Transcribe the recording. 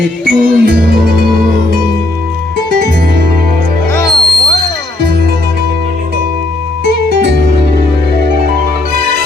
To you.